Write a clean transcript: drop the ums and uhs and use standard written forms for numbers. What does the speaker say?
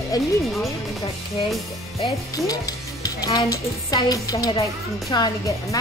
And you knew that cake here, and it saves the headache from trying to get a